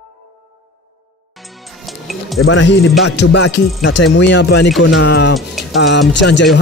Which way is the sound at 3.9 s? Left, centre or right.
Left.